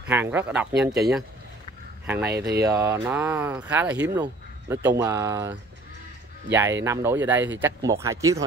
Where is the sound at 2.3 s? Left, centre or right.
Right.